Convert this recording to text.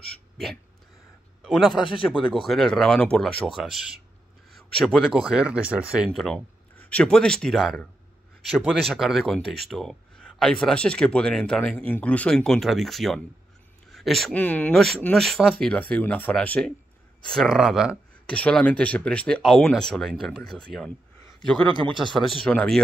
Bien, una frase se puede coger el rábano por las hojas, se puede coger desde el centro, se puede estirar, se puede sacar de contexto. Hay frases que pueden entrar incluso en contradicción. No es fácil hacer una frase cerrada que solamente se preste a una sola interpretación. Yo creo que muchas frases son abiertas.